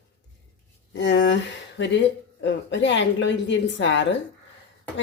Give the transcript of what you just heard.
ഒരു Anglo Indian sir.